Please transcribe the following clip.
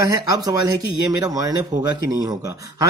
है। अब सवाल है कि ये मेरा 1NF होगा कि नहीं होगा। हाँ।